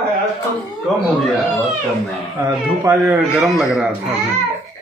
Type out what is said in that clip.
कम हो गया। बहुत कम है। धूप आज गर्म लग रहा था।